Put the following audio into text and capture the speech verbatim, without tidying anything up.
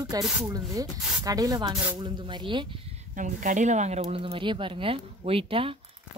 கருப்பு உளுந்து, கடையில் வாங்குகிற உளுந்து மாதிரியே, நமக்கு கடையில் வாங்குகிற உளுந்து மாதிரியே பாருங்கள் ஒயிட்டாக.